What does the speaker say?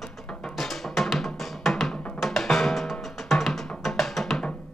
(no speech)